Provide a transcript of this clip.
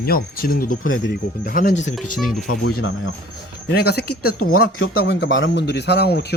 지능도 높은 애들이고, 근데 하는 짓은 그렇게 지능이 높아 보이진 않아요. 얘네가 새끼 때 또 워낙 귀엽다 보니까 많은 분들이 사랑으로 키우는.